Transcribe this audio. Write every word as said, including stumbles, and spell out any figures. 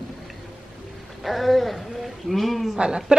Hum. Voilà.